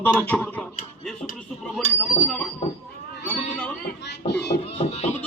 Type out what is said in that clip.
రక్షకుడుగా యేసుక్రీస్తు ప్రభుని నమ్ముతున్నావా? నమ్ముతున్నావా?